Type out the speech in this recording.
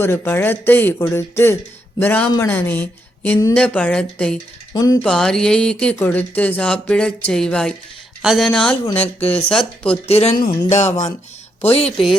ஒரு பழத்தை கொடுத்து, பிராமணனே, இந்த பழத்தை உன் பாரியைக்கு கொடுத்து சாப்பிடச் செய்வாய். அதனால் உனக்கு சத்புத்திரன் உண்டாவான். பொய்.